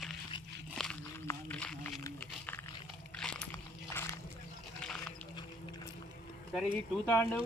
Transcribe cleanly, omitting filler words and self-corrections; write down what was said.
Sir, ఇది 2000.